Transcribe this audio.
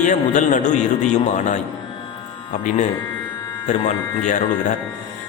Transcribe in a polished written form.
முதல் நடு இறுதியும் ஆனாய் அப்படின்னு பெருமான் இங்கே அருளுகிறார்.